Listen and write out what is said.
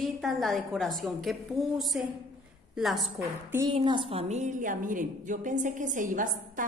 La decoración que puse, las cortinas, familia, miren, yo pensé que se iba a estar.